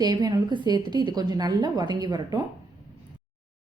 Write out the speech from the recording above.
தேவையான அளவுக்கு சேர்த்துட்டு இது கொஞ்சம் நல்லா வதங்கி வரட்டும்.